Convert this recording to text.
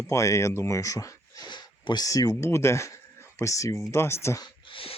Я думаю, що посів буде, посів вдасться.